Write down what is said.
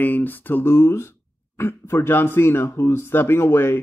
Reigns to lose for John Cena, who's stepping away.